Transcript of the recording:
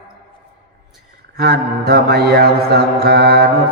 Handa mayaṃ